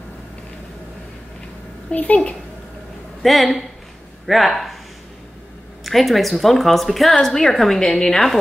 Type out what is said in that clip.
What do you think? Then, I have to make some phone calls because we are coming to Indianapolis.